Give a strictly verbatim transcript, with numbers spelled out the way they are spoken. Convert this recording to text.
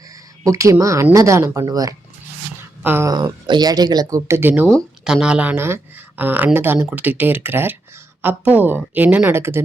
முக்கியமாக அன்னதானம் பண்ணுவார். ஏழைகளை கூப்பிட்டு தினம் தன்னாலான அன்னதானம் கொடுத்துக்கிட்டே இருக்கிறார். அப்போது என்ன நடக்குதுன்னு.